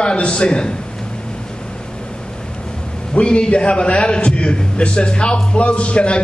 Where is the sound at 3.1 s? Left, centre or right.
Left.